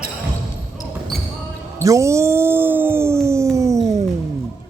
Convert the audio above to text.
Yo!